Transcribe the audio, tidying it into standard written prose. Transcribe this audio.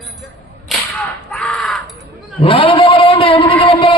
నాలుగవ రౌండ్ 800.